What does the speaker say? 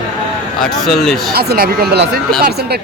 48। আছে, নাভি কম্বল আছে, একটু পার্সেন্টটা।